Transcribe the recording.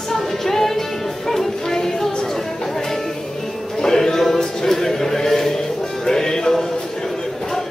On the journey from the cradle to the grave. Cradle to the grave, cradle to the grave.